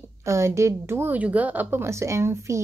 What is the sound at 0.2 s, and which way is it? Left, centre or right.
Speech, right.